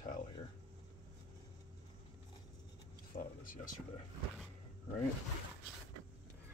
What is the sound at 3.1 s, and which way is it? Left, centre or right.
Speech, left.